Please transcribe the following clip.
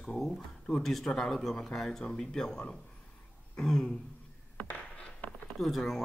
ကိုသူ့ destructor လို့ပြောမှာခဏလေးကျွန်တော်မီးပြတ်သွားလို့သူ့ကျွန်တော်